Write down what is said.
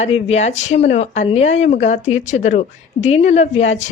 వారి వ్యాజ్యమును అన్యాయముగా తీర్చుదురు. దీనుల వ్యాజ్యము.